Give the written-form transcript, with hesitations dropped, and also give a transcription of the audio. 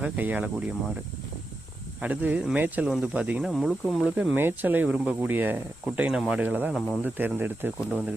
கையாளக்கூடிய மாடு. அடுத்து மேய்ச்சல் வந்து பார்த்திங்கன்னா முழுக்க முழுக்க மேய்ச்சலை விரும்பக்கூடிய குட்டையின மாடுகளை தான் நம்ம வந்து தேர்ந்தெடுத்து கொண்டு வந்து.